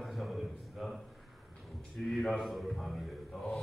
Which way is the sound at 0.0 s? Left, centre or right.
Centre.